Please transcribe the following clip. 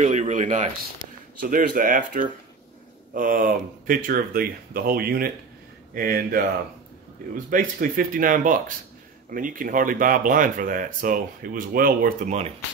Really, really nice. So there's the after picture of the whole unit, and it was basically 59 bucks. I mean, you can hardly buy a blind for that, so it was well worth the money.